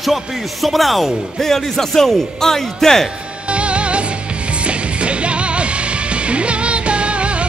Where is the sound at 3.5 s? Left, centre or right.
Right.